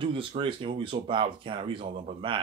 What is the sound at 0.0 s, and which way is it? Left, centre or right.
Speech, right.